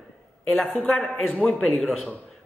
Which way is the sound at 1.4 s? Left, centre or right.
Left.